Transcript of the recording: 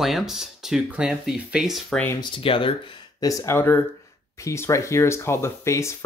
Clamps to clamp the face frames together. This outer piece right here is called the face